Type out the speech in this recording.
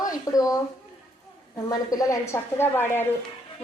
ఇప్పుడు మన పిల్లలు ఎంత చక్కగా పాడారు.